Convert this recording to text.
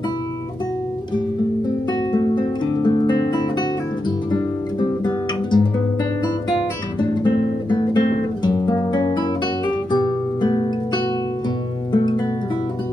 (no speech)